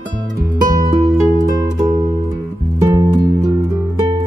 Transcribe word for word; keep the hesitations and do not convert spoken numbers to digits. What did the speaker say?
(no speech)